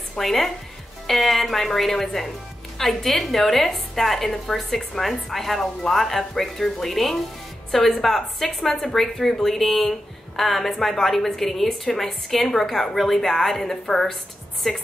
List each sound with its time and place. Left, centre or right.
0.2 s a woman's voice: centre